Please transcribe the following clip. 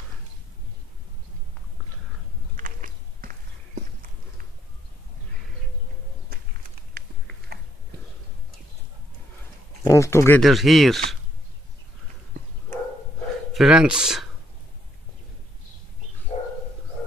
All together here. Friends.